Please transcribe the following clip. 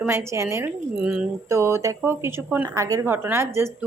My channel. তো দেখো, কিছুক্ষণ আগের ঘটনা, জাস্ট।